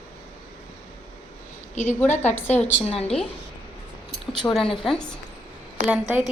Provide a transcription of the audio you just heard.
ఇది కూడా కట్సే వచ్చిందండి. చూడండి ఫ్రెండ్స్, లెంత్ అయితే.